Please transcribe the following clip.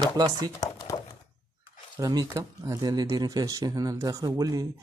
بلاستيك راه ميكا، هذا اللي دايرين فيها الشيء هنا لداخل هو اللي.